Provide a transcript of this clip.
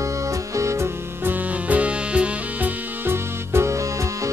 (no speech)